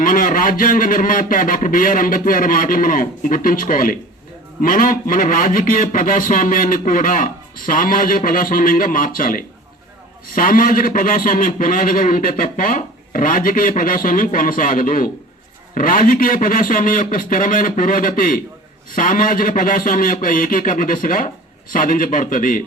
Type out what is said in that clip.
మన రాజ్యాంగ నిర్మాత డాక్టర్ బిఆర్ అంబేద్కర్ గారి మాటలు మనం గుర్తుంచుకోవాలి. మనం మన రాజకీయ ప్రజాస్వామ్యాన్ని కూడా సామాజిక ప్రజాస్వామ్యంగా మార్చాలి. సామాజిక ప్రజాస్వామ్యం పునాదిగా ఉంటే తప్ప రాజకీయ ప్రజాస్వామ్యం కొనసాగదు. రాజకీయ ప్రజాస్వామ్యం యొక్క స్థిరమైన పురోగతి సామాజిక ప్రజాస్వామ్యం యొక్క ఏకీకరణ దిశగా సాధించబడుతుంది.